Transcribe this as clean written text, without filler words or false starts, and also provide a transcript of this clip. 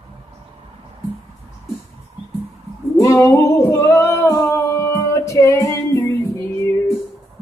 Whoa, whoa, tender years.